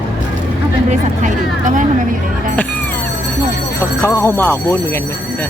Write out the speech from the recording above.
เอาเป็นบริษัทไทยดิแล้วไม่ทำไมมาอยู่ในนี้ได้ งง เขาก็คงมาออกบูธเหมือนกันนะ